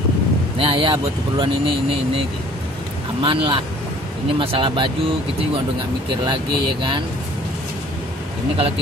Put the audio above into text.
Ini ayah buat keperluan ini, gitu. Aman lah. Ini masalah baju kita juga udah nggak mikir lagi ya kan. Ini kalau.